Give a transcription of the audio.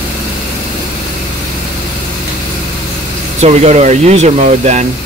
So we go to our user mode then.